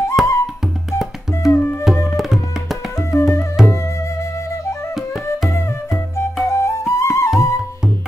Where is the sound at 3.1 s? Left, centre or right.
Left.